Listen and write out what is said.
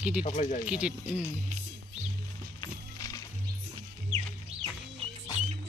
गिदिर गिदिर।